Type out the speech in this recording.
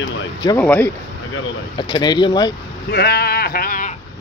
Light. Do you have a light? I got a light. A Canadian light?